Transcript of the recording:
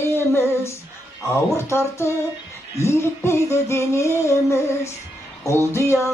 Ауыр тартып илікпейді денеміз. Ұлдия.